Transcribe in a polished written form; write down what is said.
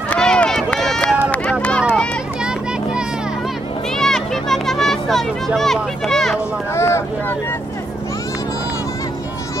Way to battle, Becca. Mia, keep up the hustle. You're doing good. Keep it up. Yellow line, out here, out here, out here.